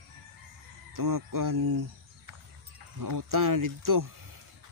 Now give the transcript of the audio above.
Ito nga kuan, mauta na didto.